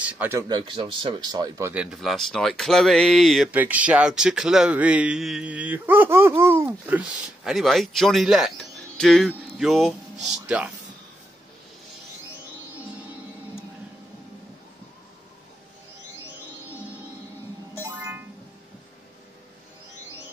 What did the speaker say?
I don't know, because I was so excited by the end of last night. Chloe, a big shout to Chloe. Anyway, Johnny Lepp, do your stuff.